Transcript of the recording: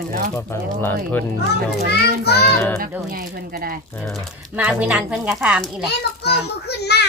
ความฝันของหลานเพิ่นพี่น้องเอ้ย นักผู้ใหญ่เพิ่นก็ได้ มามื้อนั้นเพิ่นก็ถามอีกแหละ แม่มาก้มขึ้นมา